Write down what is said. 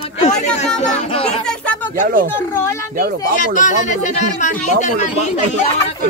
Oiga, mamá, dice el sapo que Diablo, vino Roland, dice. Diablo, vámonos, vámonos. Hermanita, hermanita.